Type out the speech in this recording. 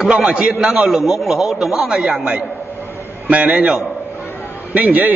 ក្នុងអាជាតិហ្នឹងឲ្យល្ងងរហូតទៅមកហើយយ៉ាងម៉េចមែនទេញោម? នេះនិយាយ។